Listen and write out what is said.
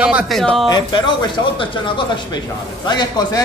Stiamo attenti. E però questa volta c'è una cosa speciale. Sai che cos'è?